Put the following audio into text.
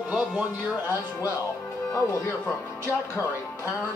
Glove one year as well. I will hear from Jack Curry, Aaron.